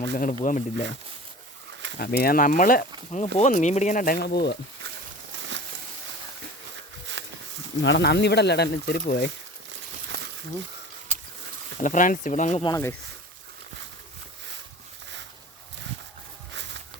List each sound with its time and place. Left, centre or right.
0.1 s speech: left
2.0 s speech: left
5.4 s a sound: right
7.2 s a sound: right
7.8 s speech: left
11.8 s speech: left
12.6 s speech: centre